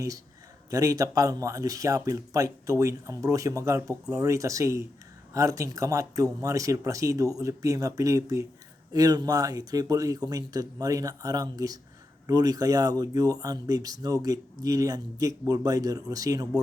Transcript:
Charita Palma, Alicia Fight to Win, Ambrosio Magalpok, Loretta Say, Arting Camacho, Maricel Placido, Olipima Felipe, Ilma, Triple E Commented, Marina Arangis, Luli Cayago, Joanne Babes Nogit, Jillian Jake Bulbider, Rosino.